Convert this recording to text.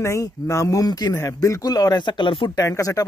नहीं, नामुमकिन है बिल्कुल। और ऐसा कलरफुल टेंट का सेटअप।